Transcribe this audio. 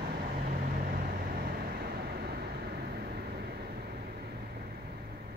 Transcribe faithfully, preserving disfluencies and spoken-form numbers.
(no speech)